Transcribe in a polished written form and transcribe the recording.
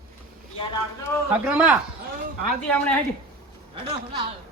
યાદ રાખજો. અગ્રમા આવતી હમણાં હેડ. હેડો.